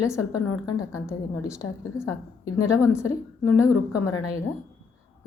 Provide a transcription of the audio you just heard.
ಸ್ವಲ್ಪ ನೋಡ್ಕೊಂಡು ಹಾಕ್ಕೊಂತ ಇದ್ದೀನಿ ನೋಡಿ, ಇಷ್ಟು ಹಾಕಿದ್ರೆ ಸಾಕು. ಇದನ್ನೆಲ್ಲ ಒಂದು ಸರಿ ನುಣ್ಣಗೆ ರುಬ್ಕೊಂಬರೋಣ ಈಗ.